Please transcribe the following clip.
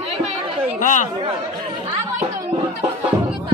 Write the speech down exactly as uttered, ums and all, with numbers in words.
ಹಾ.